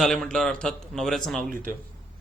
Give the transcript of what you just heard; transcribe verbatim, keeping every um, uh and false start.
झाले म्हटल्यावर अर्थात नवऱ्याचं नाव लिहितोय.